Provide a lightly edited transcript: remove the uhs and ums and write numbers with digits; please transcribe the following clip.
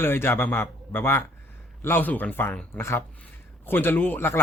เลยจะมาแบบว่า เล่าสู่กันฟังนะครับ ควรจะรู้หลัก